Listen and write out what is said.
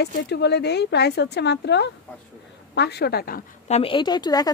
প্রাইসটা একটু বলে দেই, প্রাইস হচ্ছে মাত্র 500 টাকা। তো আমি এইটা একটু দেখা।